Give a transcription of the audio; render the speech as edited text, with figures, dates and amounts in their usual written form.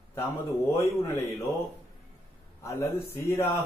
தமது ஓய்வு நிலையிலோ அல்லது சீராக.